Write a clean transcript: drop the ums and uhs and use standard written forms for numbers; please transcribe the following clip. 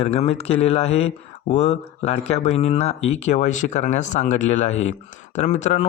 निर्गमित केलेलं आहे व लाडक्या बहिणींना eKYC करण्यास सांगितलेलं आहे. तर मित्रांनो.